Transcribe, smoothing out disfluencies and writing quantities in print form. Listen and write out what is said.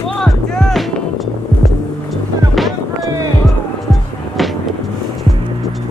Fuck, dude!